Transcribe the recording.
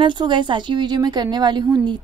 So guys, आज की video में करने वाली हूँ।